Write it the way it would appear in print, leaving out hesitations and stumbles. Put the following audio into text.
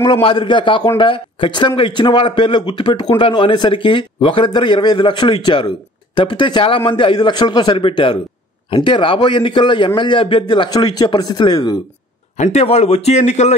మాదిరిగా కాకుండా ఖచ్చితంగా ఇచ్చిన వాళ్ళ పేర్లు గుర్తుపెట్టుకుంటాను అనేసరికి ఒకరిద్దరు 25 లక్షలు ఇచ్చారు. తప్పితే చాలా మంది 5 లక్షలతో సరిపెట్టారు. అంటే రాబోయే ఎన్నికల్లో ఎమ్మెల్యే అభ్యర్థి లక్షలు ఇచ్చే పరిస్థితి లేదు. అంటే వాళ్ళు వచ్చే ఎన్నికల్లో